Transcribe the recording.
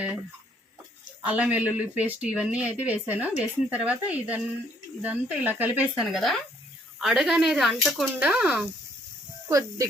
అల్లం వెల్లుల్లి పేస్ట్ ఇవన్నీ అయితే వేసాను. వేసిన తర్వాత ఇదంతా ఇలా కలిపేస్తాను కదా, అడుగు అనేది అంటకుండా కొద్దిగా.